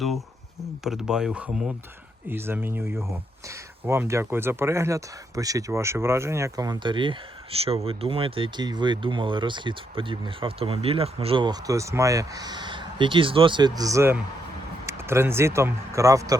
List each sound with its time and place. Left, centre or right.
0.9 s speech: centre